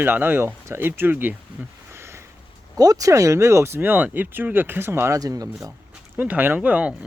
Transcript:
나눠요. 자, 잎줄기. 꽃이랑 열매가 없으면 잎줄기가 계속 많아지는 겁니다. 그건 당연한 거예요.